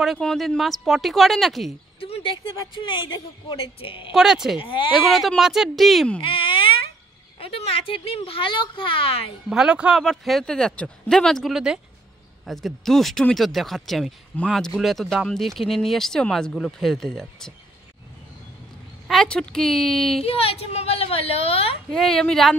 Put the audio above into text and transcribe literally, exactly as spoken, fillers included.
পরে কোনোদিন মাছ পটি করে নাকি? তুমি দেখতে পাচ্ছ না, এই দেখো করেছে। করেছে? হ্যাঁ। এগুলো তো মাছের ডিম। হ্যাঁ, আমি তো মাছের ডিম ভালো খাই। ভালো খাও, আবার ফেলতে যাচ্ছ। দে মাছগুলো দে। আজকে দুষ্টুমি তোর দেখাচ্ছি আমি। মাছগুলো এত দাম দিয়ে কিনে নিয়ে এসছে, ও মাছগুলো ফেলতে যাচ্ছে। হ্যাঁ ছুটকি, কি হয়েছে মা, বলো বলো। এই আমি রান্না।